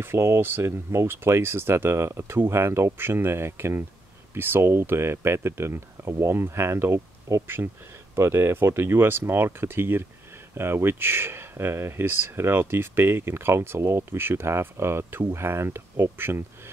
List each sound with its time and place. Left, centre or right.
0.0 s speech: right